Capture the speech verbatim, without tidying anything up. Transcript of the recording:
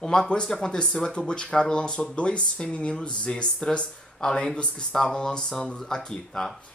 Uma coisa que aconteceu é que o Boticário lançou dois femininos extras, além dos que estavam lançando aqui, tá?